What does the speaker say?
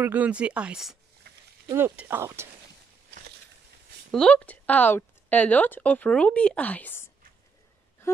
Burgundy eyes looked out. Looked out a lot of ruby eyes.